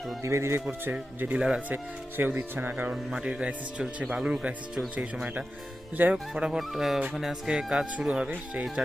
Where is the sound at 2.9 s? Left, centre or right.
Centre.